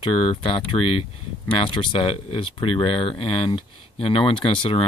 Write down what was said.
Factory master set is pretty rare, and you know, no one's going to sit around.